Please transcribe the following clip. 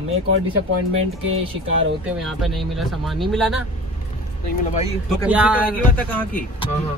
एक और डिसअपॉइंटमेंट के शिकार होते हुए यहाँ पे नहीं मिला सामान, नहीं मिला ना? नहीं मिला भाई। तो यार बात है कहाँ की? हाँ।